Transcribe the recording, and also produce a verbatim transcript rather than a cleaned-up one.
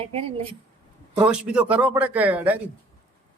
પ્રવેશ બીજો કરવો પડે કે ડાયરી?